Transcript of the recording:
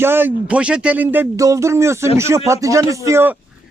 Ya poşet elinde doldurmuyorsun bir şey yok. Patlıcan istiyor.